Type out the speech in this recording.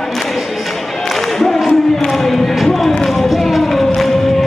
Right to reality,